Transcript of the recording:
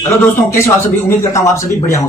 Hello दोस्तों, कैसे हो आप सभी? उम्मीद करता हूँ आप सभी बढ़िया होंगे।